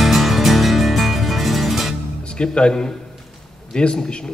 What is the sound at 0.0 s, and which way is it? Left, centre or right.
Music, centre.